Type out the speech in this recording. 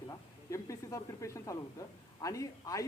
MPSCचं preparation चालू होतं आणि आई.